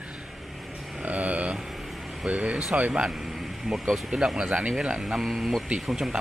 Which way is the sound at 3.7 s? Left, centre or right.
Centre.